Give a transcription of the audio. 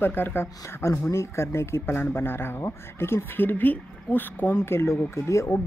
प्रकार का अनहोनी करने की प्लान बना रहा हो, लेकिन फिर भी उस कौम के लोगों के लिए वो।